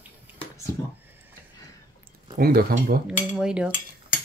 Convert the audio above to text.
Uống được không bố? Ừ, mới được.